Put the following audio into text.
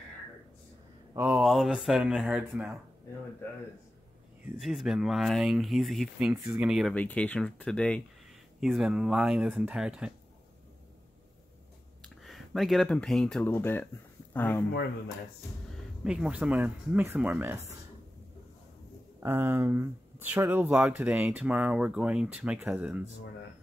Hurts. Oh, all of a sudden it hurts now. You know it does. He's been lying. He thinks he's going to get a vacation today. He's been lying this entire time. I'm going to get up and paint a little bit. Make more of a mess. Make some more mess. Short little vlog today. Tomorrow we're going to my cousin's. No, we're not.